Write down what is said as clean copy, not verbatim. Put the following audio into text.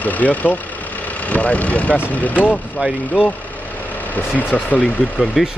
The vehicle, the right rear passenger door, sliding door. The seats are still in good condition.